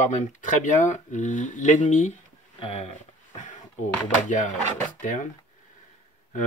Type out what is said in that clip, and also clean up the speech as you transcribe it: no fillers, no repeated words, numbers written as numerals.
Même très bien l'ennemi Obadiah Stane.